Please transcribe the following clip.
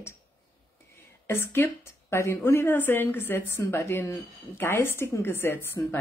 Es gibt bei den universellen Gesetzen, bei den geistigen Gesetzen, bei